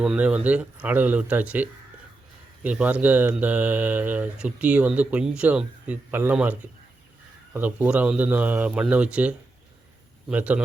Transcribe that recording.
உடனே வந்து ஆடுகளை விட்டாச்சு. இது பாருங்கள், இந்த சுற்றி வந்து கொஞ்சம் பள்ளமாக இருக்குது. அதை பூரா வந்து நான் மண்ணை வச்சு மெத்தணும்.